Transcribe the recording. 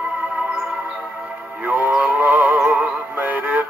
Your love made it.